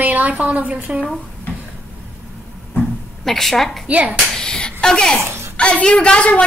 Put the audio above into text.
Main icon of your channel? McShrek? Yeah. Okay, if you guys are